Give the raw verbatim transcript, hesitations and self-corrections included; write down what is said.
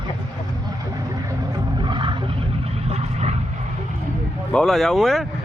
બાવલા જાવું હે?